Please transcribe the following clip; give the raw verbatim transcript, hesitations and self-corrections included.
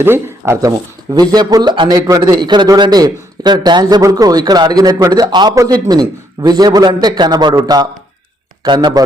అర్థము. విజిబుల్ అనేటువంటిది ఇక్కడ చూడండి, ఇక్కడ టాంజిబుల్కు ఇక్కడ అడిగినటువంటిది opposite meaning. Visible అంటే కనబడుట, కనబడు.